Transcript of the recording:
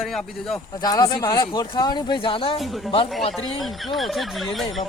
આપી દો, જાઓ. જાના ભાઈ, મારે ખોટ ખાવાની ભાઈ, જાના. મારે 35 રૂપિયો ઓછો જોઈએ નહીં.